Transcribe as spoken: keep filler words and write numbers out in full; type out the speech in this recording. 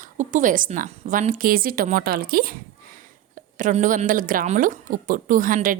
ఉప్పు వేస్తున్నా. One KG టమోటాలకి రెండు వందల గ్రాములు ఉప్పు, టూ హండ్రెడ్.